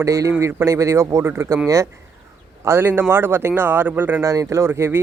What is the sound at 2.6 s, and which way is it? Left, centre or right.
Speech, right.